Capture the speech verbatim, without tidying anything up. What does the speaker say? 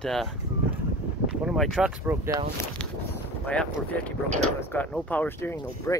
Uh, one of my trucks broke down. My F four fifty broke down. It's got no power steering, no brakes.